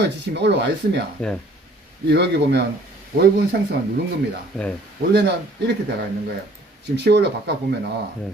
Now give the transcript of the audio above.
지침이 올라와 있으면 예. 여기 보면 월분 생성을 누른 겁니다. 예. 원래는 이렇게 돼가 있는 거예요. 지금 10월로 바꿔보면은.